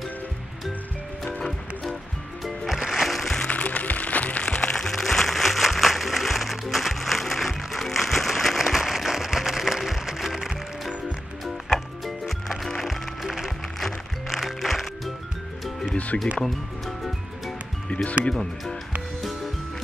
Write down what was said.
入れすぎかな、入れすぎだね。